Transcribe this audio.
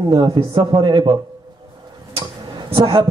في السفر عبر. سحب.